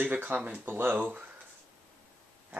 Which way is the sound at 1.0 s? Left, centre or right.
Right.